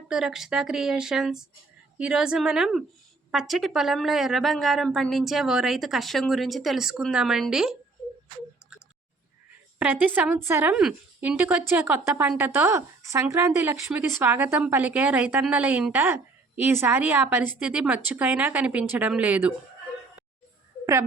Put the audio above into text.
To Rakshita creations. ఈరోజు మనం పచ్చటి పొలంలో ఎర్ర బంగారం పండించే ఓ రైతు కష్టం గురించి తెలుసుకుందామండి. ప్రతి సంవత్సరం ఇంటికొచ్చే కొత్త పంటతో సంక్రాంతి లక్ష్మికి స్వాగతం పలికే రైతన్నల ఇంట ఈసారి ఆ పరిస్థితి మచ్చుకైనా కనిపించడం లేదు.